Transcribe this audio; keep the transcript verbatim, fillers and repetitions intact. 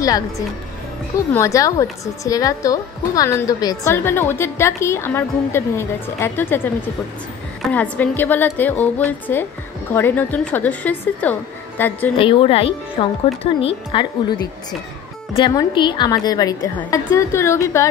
লাগছে, খুব মজাও হচ্ছে, ছেলেরা তো খুব আনন্দ পেয়েছে। সকালবেলা ওদের ডাকি আমার ঘুমটা ভেঙে গেছে, এত চেঁচামেচি করছে। আর হাজব্যান্ডকে বলাতে ও বলছে ঘরে নতুন সদস্য এসেছে তো, তার জন্য ওরাই শঙ্খধ্বনি আর উলু দিচ্ছে, যেমনটি আমাদের বাড়িতে হয়। আজ যেহেতু রবিবার।